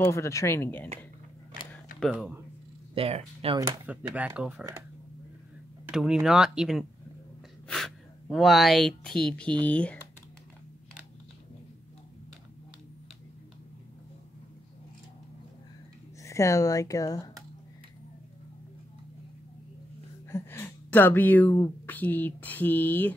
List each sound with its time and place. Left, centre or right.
0.0 s speech: centre
2.0 s speech: centre
2.9 s speech: right
3.8 s speech: centre
5.9 s speech: centre
16.2 s speech: centre
20.2 s speech: centre